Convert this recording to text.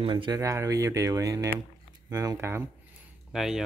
Mình sẽ ra video đều rồi anh em, nên thông cảm. Đây giờ.